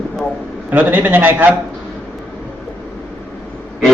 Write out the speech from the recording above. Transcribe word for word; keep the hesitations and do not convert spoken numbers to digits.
ฮัลโหลตัวนี้เป็นยังไงครับ